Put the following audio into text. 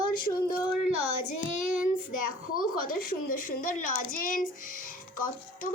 সুন্দর লজেন্স, দেখো কত সুন্দর সুন্দর লজেন্স, কত।